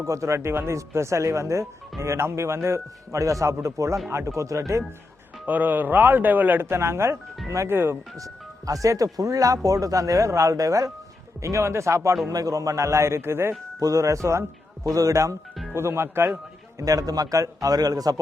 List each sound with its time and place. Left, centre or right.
0.0 s speech: right
5.5 s a man's voice: right
6.7 s speech: right
8.1 s speech: right
12.3 s speech: right
13.7 s speech: right
15.7 s speech: right
16.7 s a man's voice: right